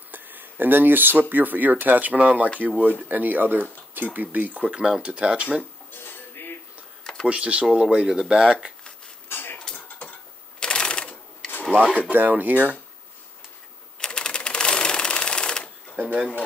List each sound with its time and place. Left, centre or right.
0.1 s a sound: right
1.3 s speech: right
4.6 s speech: centre
5.6 s dishes: left
7.2 s speech: right
9.3 s mechanisms: left
10.0 s a sound: left
10.6 s typewriter: centre
11.7 s speech: right
12.1 s speech: right
13.9 s typewriter: centre
16.0 s a sound: right